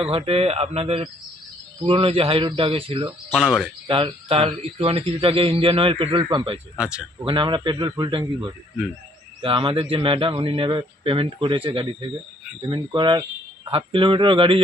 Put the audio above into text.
ঘটে আপনাদের পুরনো যে হাই রোডটা আগে ছিল পানাগড়ে, তার একটুখানি কিছুটা আগে Indian oil petrol pump আছে। আচ্ছা। ওখানে আমরা পেট্রোল ফুল ট্যাঙ্কি ভরি। তা আমাদের যে ম্যাডাম উনি নেবে পেমেন্ট করেছে গাড়ি থেকে, পেমেন্ট করার হাফ কিলোমিটার গাড়ি।